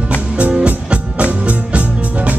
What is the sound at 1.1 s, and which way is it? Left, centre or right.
Music, right.